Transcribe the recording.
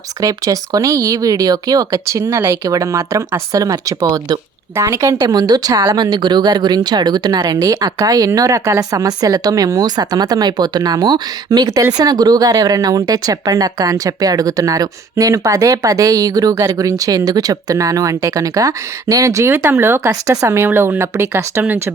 Subscribe చేసుకొని ఈ వీడియోకి ఒక చిన్న లైక్ ఇవ్వడం మాత్రం అస్సలు మర్చిపోవద్దు. దానికంటే ముందు చాలామంది గురువుగారి గురించి అడుగుతున్నారండి. అక్క, ఎన్నో రకాల సమస్యలతో మేము సతమతమైపోతున్నాము, మీకు తెలిసిన గురువుగారు ఎవరైనా ఉంటే చెప్పండి అక్క అని చెప్పి అడుగుతున్నారు. నేను పదే పదే ఈ గురువుగారి గురించి ఎందుకు చెప్తున్నాను అంటే కనుక, నేను జీవితంలో కష్ట సమయంలో ఉన్నప్పుడు ఈ కష్టం నుంచి